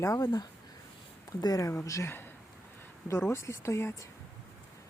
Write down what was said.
Галявина. Дерева вже дорослі стоять.